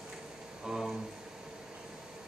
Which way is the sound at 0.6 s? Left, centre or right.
Centre.